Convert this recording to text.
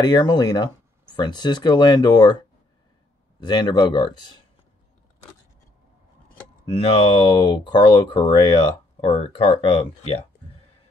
Yadier Molina, Francisco Lindor, Xander Bogaerts. No, Carlo Correa, or yeah.